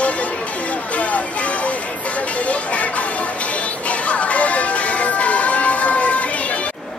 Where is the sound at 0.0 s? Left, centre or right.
Left.